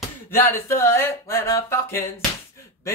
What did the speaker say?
That is the Atlanta Falcons.